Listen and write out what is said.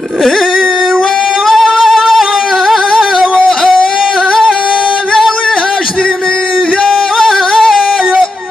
Iwa, wa, wa, wa.